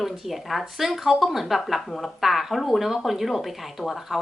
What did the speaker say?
โดนเหยียดนะคะซึ่งเขาก็เหมือนแบบหลับหูหลับตาเขารู้นะว่าคนยุโรปไปขายตัวแต่เขา